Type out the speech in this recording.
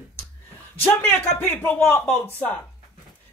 Jamaica people walk about, sir.